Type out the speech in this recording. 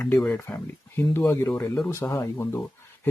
Undivided family. Hindu ಆಗಿರೋರೆಲ್ಲರೂ ಸಹ ಈ ಒಂದು.